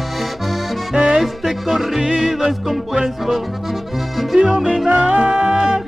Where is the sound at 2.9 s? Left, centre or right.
Centre.